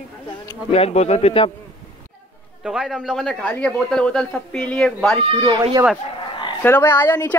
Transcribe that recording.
Guys बोतल पीते हैं। तो गाइस हम लोगों ने खा लिए बोतल वोतल सब पी लिए, बारिश शुरू हो गई है बस। चलो भाई आ जाओ नीचे।